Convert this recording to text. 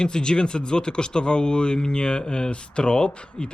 900 zł kosztował mnie strop i